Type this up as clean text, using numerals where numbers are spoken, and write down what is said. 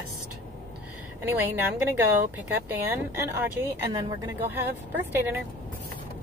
Anyway, now I'm gonna go pick up Dan and Audrey, and then we're gonna go have birthday dinner.